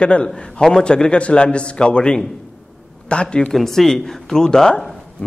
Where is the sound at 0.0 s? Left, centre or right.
Left.